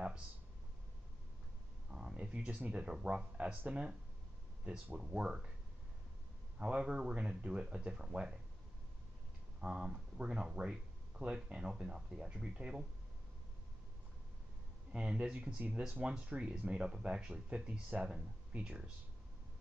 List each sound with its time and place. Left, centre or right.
1.9 s speech: centre
6.6 s speech: centre
9.6 s speech: centre
14.9 s speech: centre